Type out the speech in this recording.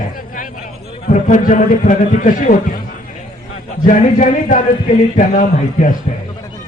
प्रपंचामध्ये प्रगती कशी होते, ज्याने ज्याने दानत केली त्यांना माहिती असते.